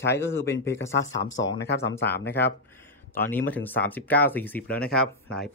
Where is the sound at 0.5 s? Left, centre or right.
Left.